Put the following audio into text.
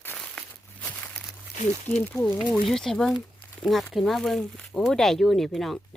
ถือกินผู้วูอยู่ใส่เบิ้งงัดขึ้นมาเบิ้งโอ้ได้อยู่นี่พี่น้อง